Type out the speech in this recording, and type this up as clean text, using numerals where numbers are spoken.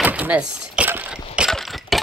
Missed.